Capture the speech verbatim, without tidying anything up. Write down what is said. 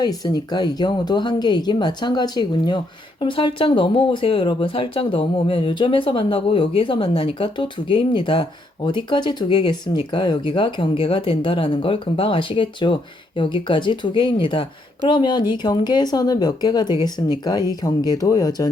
있으니까 이 경우도 한 개이긴 마찬가지군요. 그럼 살짝 넘어오세요, 여러분. 살짝 넘어오면 요점에서 만나고 여기에서 만나니까 또 두 개입니다. 어디까지 두 개겠습니까? 여기가 경계가 된다라는 걸 금방 아시겠죠? 여기까지 두 개입니다. 그러면 이 경계에서는 몇 개가 되겠습니까? 이 경계도 여전히